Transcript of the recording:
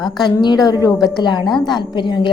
കഞ്ഞിയുടെ ഒരു രൂപത്തിലാണ് താല്പര്യമെങ്കിൽ.